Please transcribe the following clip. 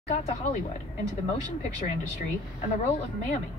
Got to Hollywood, into the motion picture industry, and the role of Mammy.